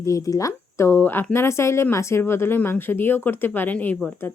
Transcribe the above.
দিয়ে দিলাম। তো আপনারা চাইলে মাছের বদলে মাংস দিয়েও করতে পারেন এই ভর্তা।